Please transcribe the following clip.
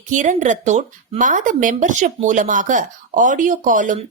கிரண் ரத்தோட் மாத மெம்பர்ஷிப் மூலமாக ஆடியோ காலும்.